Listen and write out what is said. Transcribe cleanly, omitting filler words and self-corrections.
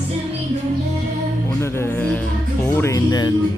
오늘은 보홀에 있는